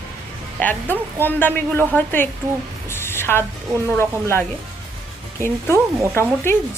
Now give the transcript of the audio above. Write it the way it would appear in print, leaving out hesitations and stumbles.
একদম কম দামিগুলো হয়তো একটু স্বাদ অন্যরকম লাগে, কিন্তু মোটামুটি।